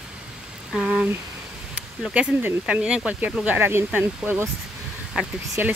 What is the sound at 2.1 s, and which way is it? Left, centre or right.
Speech, right.